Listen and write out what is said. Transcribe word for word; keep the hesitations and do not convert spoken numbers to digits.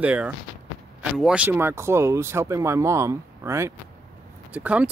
There and washing my clothes, helping my mom, right? To come